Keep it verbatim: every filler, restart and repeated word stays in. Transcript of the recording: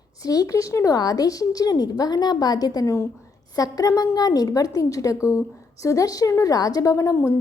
శ్రీకృష్ణుడు ఆదేశించిన నిర్వహణా బాధ్యతను సక్రమంగా నిర్వర్తించుటకు సుదర్శనుడు రాజభవనం ముందు.